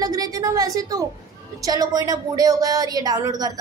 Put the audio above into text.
लग रहे थे ना वैसे तो। चलो कोई ना, बूढ़े हो गए और ये डाउनलोड करता।